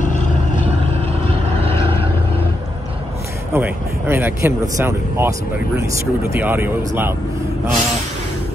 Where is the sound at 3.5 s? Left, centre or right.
Centre.